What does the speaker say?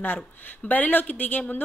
బరిలోకి దిగే ముందు.